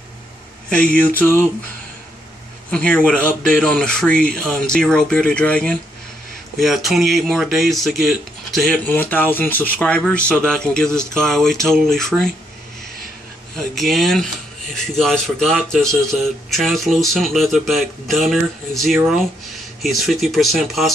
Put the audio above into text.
Hey YouTube, I'm here with an update on the free Zero Bearded Dragon. We have 28 more days to get to hit 1,000 subscribers so that I can give this guy away totally free. Again, if you guys forgot, this is a translucent leatherback Dunner Zero. He's 50% possible.